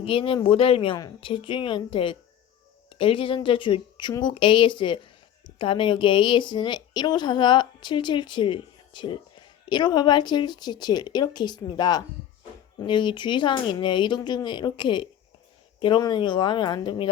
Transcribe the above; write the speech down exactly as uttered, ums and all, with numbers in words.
여기는 모델명, 제주연택, 엘지전자 주, 중국 에이에스, 그 다음에 여기 에이에스는 일오사사 칠칠칠칠, 일오팔팔 칠칠칠칠 이렇게 있습니다. 근데 여기 주의사항이 있네요. 이동 중에 이렇게 여러분은 이거 하면 안 됩니다.